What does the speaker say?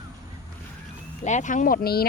และทั้งหมดนี้